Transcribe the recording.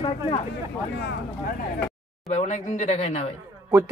ভাই অনেকদিন ধরে খাই না ভাই।